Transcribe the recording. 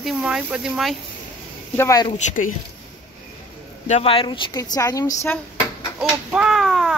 Подымай, подымай. Давай ручкой. Давай ручкой тянемся. Опа!